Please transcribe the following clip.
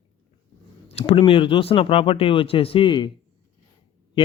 ఇప్పుడు మీరు చూస్తున్న ప్రాపర్టీ వచ్చేసి.